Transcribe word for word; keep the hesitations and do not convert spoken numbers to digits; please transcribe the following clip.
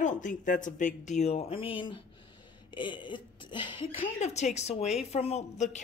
Don't think that's a big deal. I mean, it, it, it kind of takes away from the